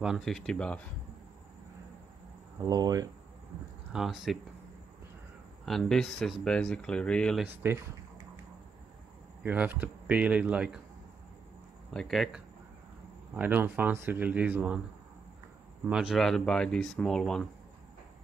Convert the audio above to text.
150 baht. 150. And this is basically really stiff. You have to peel it like egg. I don't fancy really this one. Much rather buy this small one.